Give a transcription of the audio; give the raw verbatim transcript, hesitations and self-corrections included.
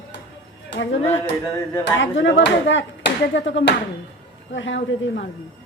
একজনে একজনে বলছে দেখ এটা দিয়ে তোকে মারবো, হ্যাঁ ওটা দিয়ে মারবো।